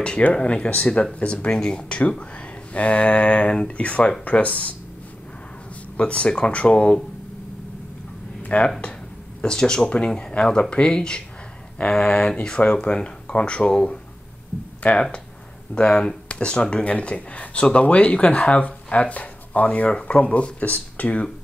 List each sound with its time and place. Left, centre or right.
0.3 s speech: left
5.9 s speech: left
8.5 s speech: left
15.8 s speech: centre